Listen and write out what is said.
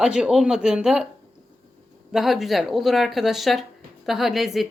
Acı olmadığında daha güzel olur arkadaşlar. Daha lezzetli.